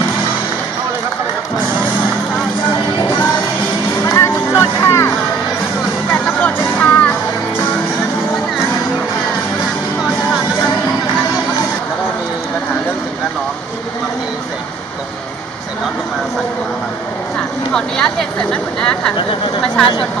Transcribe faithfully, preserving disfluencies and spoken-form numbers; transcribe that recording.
เข้าเลยครับเข้าเลยครับ ประธานชุมชนค่ะ แต่ตำรวจเป็นค่ะ แล้วก็มีปัญหาเรื่องสิ่งแวดล้อมบางทีเศษลงเศษน็อตลงมาใส่หัวครับ ค่ะขออนุญาตเรียนเสริมท่านหัวหน้าค่ะ ประชาชน